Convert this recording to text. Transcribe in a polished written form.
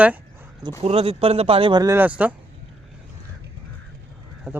आहे पूर्ण तिथपर्यंत पाणी भरलेलं असतं. आता.